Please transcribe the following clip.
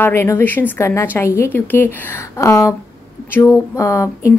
Renovations करना चाहिए, क्योंकि जो।